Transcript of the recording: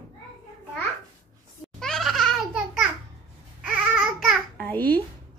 Ahí.